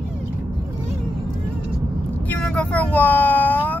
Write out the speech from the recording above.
You want to go for a walk?